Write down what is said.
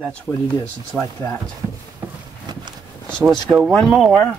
That's what it is. It's like that. So let's go one more.